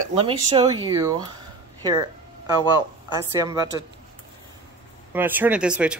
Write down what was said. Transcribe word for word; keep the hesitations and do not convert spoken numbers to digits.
Let me show you here. Oh, well, I see I'm about to, I'm gonna turn it this way to